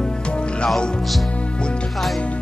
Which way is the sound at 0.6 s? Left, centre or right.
Centre.